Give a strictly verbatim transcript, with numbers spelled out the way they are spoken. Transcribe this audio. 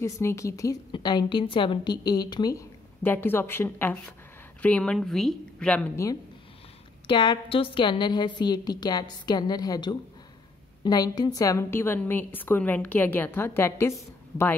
किसने की थी nineteen seventy eight में? That is option F, Raymond V Damadian. CAT जो स्कैनर है, C A T CAT scanner है जो nineteen seventy one में इसको इन्वेंट किया गया था, that is by.